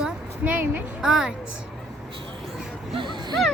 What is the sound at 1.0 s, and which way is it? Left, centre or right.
Speech, centre.